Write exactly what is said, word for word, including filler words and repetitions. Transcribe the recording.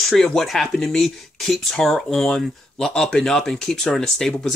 Of what happened to me keeps her on up and up and keeps her in a stable position.